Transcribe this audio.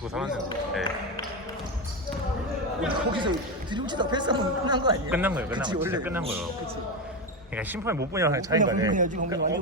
주고 살았는데. 네. 거기서 드리블 치다 패스하면 끝난 거 아니에요? 끝난 거예요. 끝난 거예요. 진짜 그치, 원래. 끝난 거예요. 그치. 그러니까 심판이 못 보냐는 차이인 거네. 그냥 지금 완전.